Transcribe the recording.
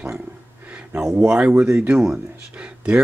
Now, why were they doing this? Their